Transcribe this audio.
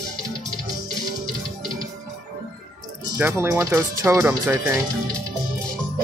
Definitely want those totems, I think.